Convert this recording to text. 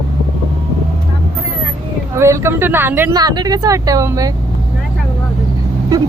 Welcome to Nanded. Nanded कसं वाटतंय mummy? नाही चांगलं वाटत.